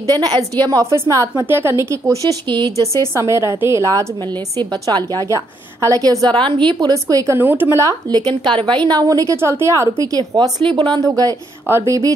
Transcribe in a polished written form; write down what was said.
दिन SDM office में आत्महत्या करने की कोशिश की, जिसे समय रहते इलाज मिलने से बचा लिया गया। हालांकि इस दौरान भी पुलिस को एक नोट मिला, लेकिन कार्रवाई न होने के चलते आरोपी के हौसले बुलंद हो गए और बेबी।